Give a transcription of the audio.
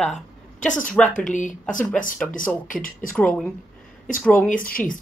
Just as rapidly as the rest of this orchid is growing its sheath.